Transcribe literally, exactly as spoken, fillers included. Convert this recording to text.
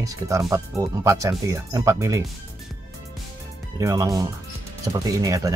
Sekitar empat puluh empat sentimeter ya, empat mili. Jadi memang seperti ini adanya.